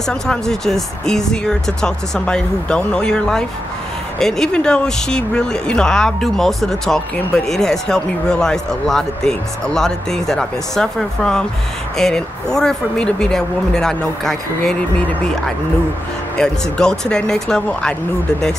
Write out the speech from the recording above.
Sometimes it's just easier to talk to somebody who don't know your life. And even though she really, you know, I do most of the talking, but it has helped me realize a lot of things that I've been suffering from. And in order for me to be that woman that I know God created me to be, I knew, and to go to that next level, I knew the next